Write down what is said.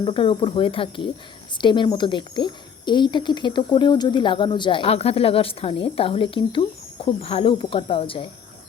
কাণ্ডটার ওপর হয়ে থাকে স্টেমের মতো দেখতে, এইটাকে থেতো করেও যদি লাগানো যায় আঘাত লাগার স্থানে, তাহলে কিন্তু খুব ভালো উপকার পাওয়া যায়।